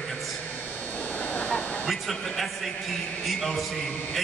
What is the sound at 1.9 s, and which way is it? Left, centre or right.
A man's voice, centre.